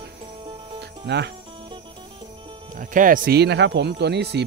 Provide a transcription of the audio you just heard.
นะ แค่สีนะครับผมตัวนี้สี